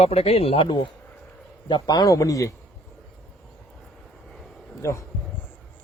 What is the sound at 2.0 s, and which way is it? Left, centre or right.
Speech, left.